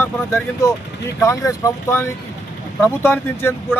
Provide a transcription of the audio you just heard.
జరిగిందో ఈ కాంగ్రెస్ ప్రభుత్వాన్ని దించేందుకు కూడా.